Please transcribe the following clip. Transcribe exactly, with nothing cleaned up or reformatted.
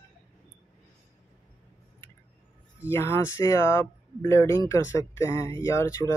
यहाँ से आप ब्लेडिंग कर सकते हैं यार छुरा।